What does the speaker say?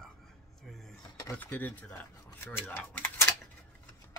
Let's get into that. I'll show you that one.